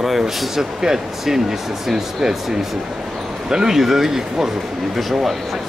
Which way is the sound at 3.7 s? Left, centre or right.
Centre.